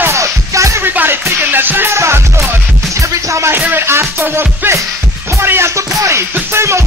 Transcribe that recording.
Got everybody thinking that that's my chord. Every time I hear it, I throw a fit. Party after party, the same old.